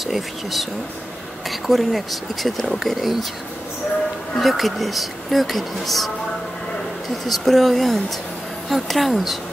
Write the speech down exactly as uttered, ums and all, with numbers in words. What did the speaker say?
Eventjes zo. Kijk hoe relaxed. Ik zit er ook in eentje. Look at this. Look at this. Dit is briljant. Oh, trouwens.